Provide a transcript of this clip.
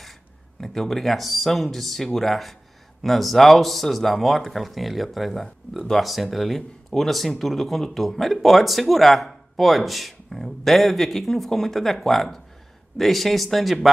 né? Tem obrigação de segurar nas alças da moto, que ela tem ali atrás do assento ali, ou na cintura do condutor. Mas ele pode segurar, pode. O deve aqui que não ficou muito adequado. Deixei em stand-by.